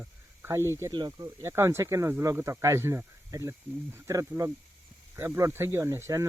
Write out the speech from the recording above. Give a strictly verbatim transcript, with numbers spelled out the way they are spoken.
ખાલી કેટલો એકાવન સેકન્ડનો જ વ્લોગ હતો કાલનો, એટલે તરત વ્લોગ અપલોડ થઈ ગયો અને ચેનલ.